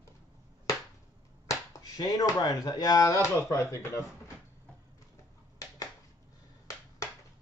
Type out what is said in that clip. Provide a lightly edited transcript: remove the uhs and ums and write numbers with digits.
Shane O'Brien is that? Yeah, that's what I was probably thinking of.